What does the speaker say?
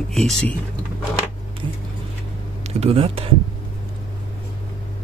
AC. Okay. To do that,